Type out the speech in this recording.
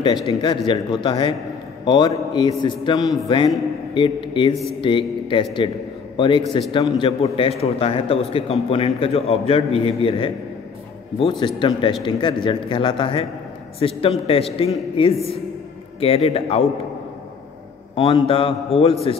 Testing का result होता है। और a system when it is tested, और एक सिस्टम जब वो टेस्ट होता है तब उसके कंपोनेंट का जो ऑब्जर्व बिहेवियर है वो सिस्टम टेस्टिंग का रिजल्ट कहलाता है। System testing is carried out on the whole system.